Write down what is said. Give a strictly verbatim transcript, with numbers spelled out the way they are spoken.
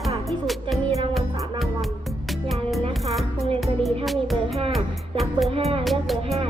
อาดที่สุดจะมีรางวัลสามรางวัล อย่าลืมนะคะ โรงเรียนจะดีถ้ามีเบอร์ห้า รักเบอร์ห้า เลือกเบอร์ห้า